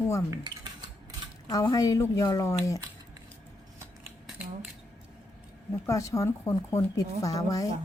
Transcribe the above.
ท่วม เอาให้ลูกยอลอยอะ แล้วก็ช้อนคนคนปิดฝาไว้